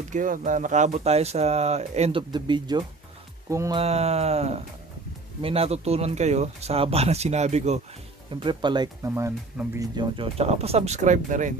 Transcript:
Kayo na nakaabot tayo sa end of the video. Kung may natutunan kayo sa haba na sinabi ko, siyempre pa-like naman ng video ko. Tsaka pa-subscribe na rin.